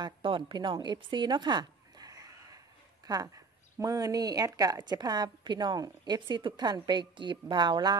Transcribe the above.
ากต้อนพี่น้อง FC เนาะค่ะ ค่ะ มื้อนี้แอดกะจะพาพี่น้อง FC ทุกท่านไปจีบบ่าวลา